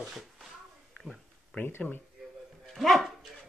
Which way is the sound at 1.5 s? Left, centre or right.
Left.